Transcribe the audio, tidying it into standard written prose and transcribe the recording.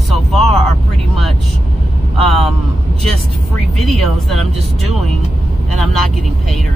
So far are pretty much just free videos that I'm just doing, and I'm not getting paid or